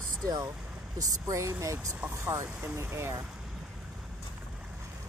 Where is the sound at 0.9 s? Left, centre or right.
Right.